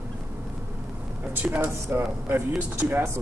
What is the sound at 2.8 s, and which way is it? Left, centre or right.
Speech, right.